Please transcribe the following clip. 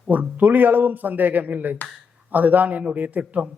ஒரு துளி அளவும் சந்தேகம் இல்லை. அதுதான் என்னுடைய திட்டம்.